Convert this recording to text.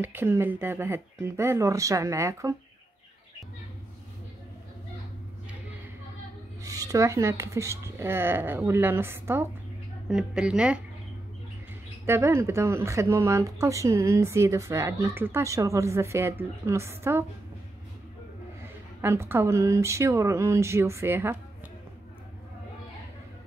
نكمل دابا هاد التنبال ونرجع معاكم. شفتوا احنا كيفاش ولا نص طوق نبلناه. دابا نبداو نخدمو، ما نبقاوش نزيدو، عندنا 13 غرزه في هاد النص طوق، غنبقاو نمشيو ونجيو فيها.